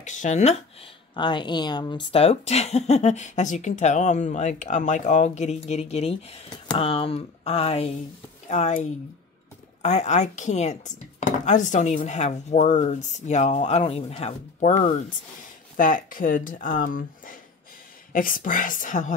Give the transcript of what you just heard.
I am stoked. As you can tell, I'm like all giddy, giddy, giddy. I can't, I just don't even have words, y'all. I don't even have words that could express how